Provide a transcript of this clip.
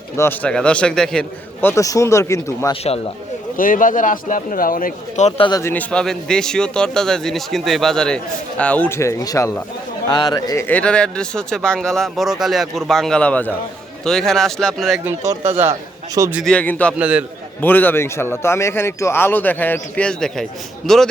10 টাকা। দর্শক দেখেন কত সুন্দর কিন্তু মাশাআল্লাহ। তো এই বাজারে আসলে আপনারা অনেক তরতাজা জিনিস পাবেন, দেশীয় তরতাজা জিনিস কিন্তু এই বাজারে উঠে ইনশাআল্লাহ। আর এটার অ্যাড্রেস হচ্ছে বাঙ্গালা, বড় কালিয়াকৈর বাঙ্গালা বাজার। তো এখানে আসলে আপনারা একদম তরতাজা সবজি দিয়ে কিন্তু আপনাদের ভরে যাবে ইনশাল্লাহ। তো আমি এখানে একটু আলু দেখাই, একটু পেঁয়াজ দেখাই। দরদি।